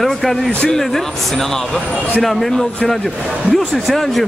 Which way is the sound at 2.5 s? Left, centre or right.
Centre.